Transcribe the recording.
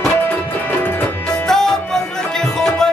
ستا په زړه کې خو.